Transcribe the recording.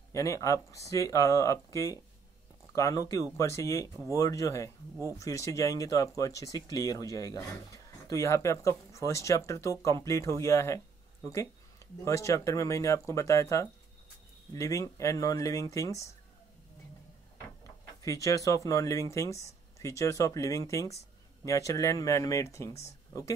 यानी आपसे आपके कानों के ऊपर से ये वर्ड जो है वो फिर से जाएंगे तो आपको अच्छे से क्लियर हो जाएगा। तो यहाँ पे आपका फर्स्ट चैप्टर तो कंप्लीट हो गया है। Okay, first chapter में मैंने आपको बताया था living and non living things, features of non living things, features of living things, natural and man made things. Okay.